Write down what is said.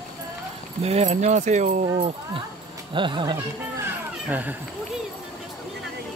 네, 안녕하세요.